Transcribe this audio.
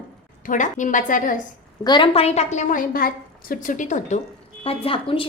थोडा लिंबाचा रस. गरम पाणी टाकल्यामुळे भात सुटसुटीत होतो. भात झाकून.